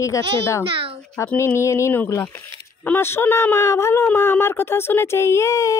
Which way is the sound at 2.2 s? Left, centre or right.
Left.